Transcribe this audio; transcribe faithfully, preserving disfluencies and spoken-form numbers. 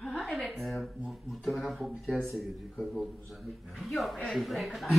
Aha, evet. E, mu- muhtemelen popliteal seviyede, yukarıda olduğunu zannetmiyorum. Yok, evet, Şurada. Buraya kadar.